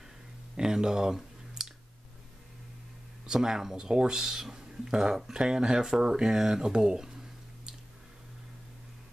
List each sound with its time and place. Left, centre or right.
0.6 s speech: centre
1.6 s clicking: centre
3.3 s speech: centre